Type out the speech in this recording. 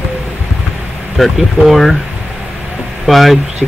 34, 5,